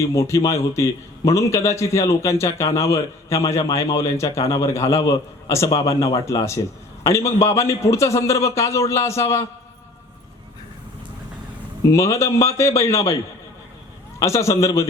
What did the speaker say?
मोठी माय होती, म्हणून कदाचित ह्या लोकांच्या कानावर, ह्या माझ्या मायमावल्यांच्या कानावर घालावं असं बाबांना वाटलं असेल. आणि मग बाबांनी पुढचा संदर्भ का जोडला असावा? महदंबा ते बहिणाबाई असा संदर्भ.